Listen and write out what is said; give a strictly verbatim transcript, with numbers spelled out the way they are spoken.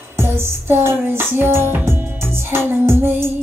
The stories you're telling me.